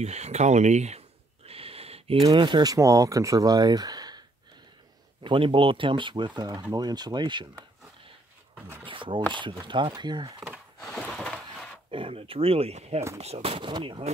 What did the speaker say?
Colony, even if they're small, can survive 20 below temps with no insulation. It froze to the top here. And it's really heavy, so there's plenty of honey.